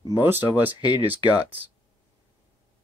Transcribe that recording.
Most of us hate his guts.